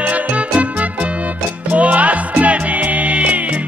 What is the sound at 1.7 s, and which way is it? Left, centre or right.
Music, right.